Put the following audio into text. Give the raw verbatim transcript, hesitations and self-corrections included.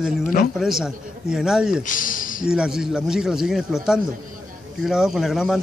De ninguna empresa, ni de nadie. Y la, la música la siguen explotando. He grabado con la gran banda.